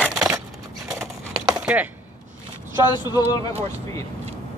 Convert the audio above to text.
Okay, let's try this with a little bit more speed.